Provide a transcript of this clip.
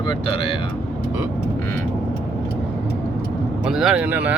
పెడతారయ్యా. కొంతకాలం என்னன்னா.